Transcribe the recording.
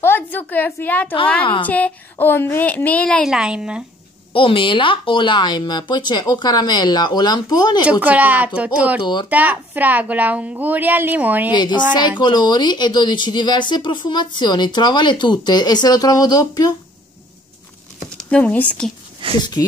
O zucchero filato, anice o mela e lime. O mela o lime. Poi c'è o caramella o lampone, cioccolato, o cioccolato o torta, fragola, anguria, limone. o Vedi, 6 arancia. Colori e 12 diverse profumazioni. Trovale tutte. E se lo trovo doppio? Lo mischi. Che schifo.